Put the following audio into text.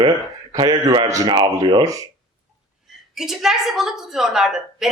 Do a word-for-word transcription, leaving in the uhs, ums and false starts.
Kaya güvercini avlıyor. Küçüklerse balık tutuyorlardı.